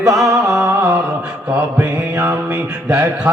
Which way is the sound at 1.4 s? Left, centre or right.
Right.